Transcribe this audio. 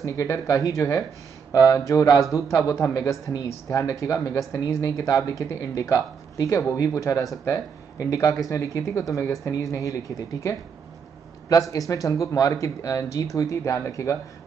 Nicator का ही जो है जो राजदूत था वो था मेगस्थनीज, ध्यान रखिएगा। मेगस्थनीज ने किताब लिखी थी इंडिका, ठीक है, वो भी पूछा जा सकता है इंडिका किसने लिखी थी, तो मेगस्थनीज ने ही लिखी थी, ठीक है। प्लस इसमें चंद्रगुप्त मौर्य की जीत हुई थी, ध्यान रखिएगा।